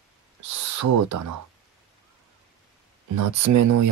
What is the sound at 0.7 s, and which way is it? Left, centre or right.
Speech, right.